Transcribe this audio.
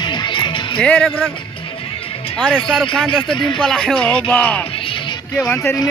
ए रोक रोक। अरे शाहरुख खान जस्तो डिम्पल आयो हो बा, के भन्छ।